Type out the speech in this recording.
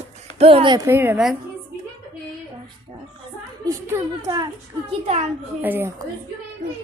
Ben onu yapayım hemen. İşte bir tane, iki tane bir şey. Hadi yap.